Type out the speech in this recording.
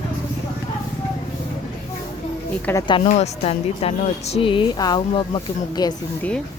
ఇక్కడ తను వస్తుంది. తను వచ్చి ఆవు బొమ్మకి ముగ్గేసింది.